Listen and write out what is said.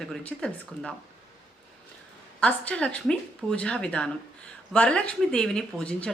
గురించి తెలుసుకుందాం. అష్టలక్ష్మి పూజా విధానం. వరలక్ష్మి దేవిని పూజించడం.